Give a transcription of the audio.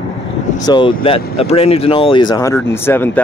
So that a brand new Denali is $107,000.